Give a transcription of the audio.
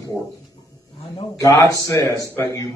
Important. I know. God says, but you